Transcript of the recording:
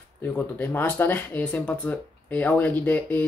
ということで、まあ明日ね、先発、青柳で、